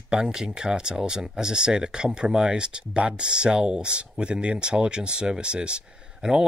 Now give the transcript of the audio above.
Banking cartels and, as I say, the compromised bad cells within the intelligence services. And all